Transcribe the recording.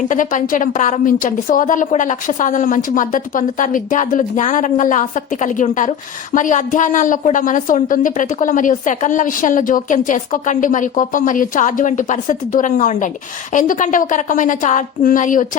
వెంటనే పనిచేయడం ప్రారంభించండి. సోదరులు కూడా లక్ష్య సాధనలో మంచి మద్దతు పొందుతారు. విద్యార్థులు జ్ఞాన రంగంలో ఆసక్తి కలిగి ఉంటారు మరియు అధ్యయనాల్లో కూడా మనసు ఉంటుంది. ప్రతికూల మరియు సెకండ్ల విషయంలో జోక్యం చేసుకోకండి మరియు కోపం మరియు చార్జ్ వంటి పరిస్థితి దూరంగా ఉండండి. ఎందుకంటే ఒక రకమైన చార్జ్ మరియు.